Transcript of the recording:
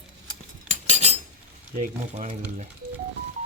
એકમાં પાણી બોલે.